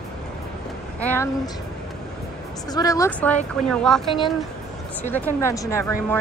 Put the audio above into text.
And this is what it looks like when you're walking in to the convention every morning.